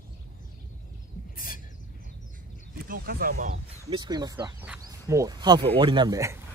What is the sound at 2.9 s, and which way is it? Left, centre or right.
Speech, right.